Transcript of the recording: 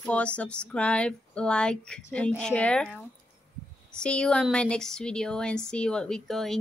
For subscribe, like and share. See you on my next video and see what we going.